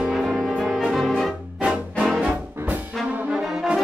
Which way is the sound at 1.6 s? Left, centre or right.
Centre.